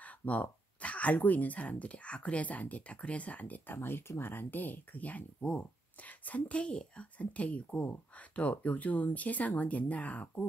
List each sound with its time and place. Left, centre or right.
0.0 s speech: left